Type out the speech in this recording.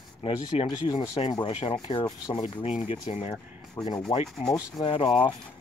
Now, as you see, I'm just using the same brush. I don't care if some of the green gets in there. We're going to wipe most of that off.